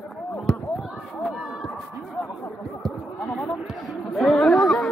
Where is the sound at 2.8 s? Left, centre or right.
Centre.